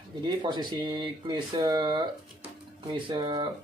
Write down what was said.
Jadi posisi klise